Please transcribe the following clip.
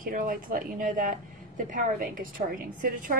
Light to let you know that the power bank is charging. So to charge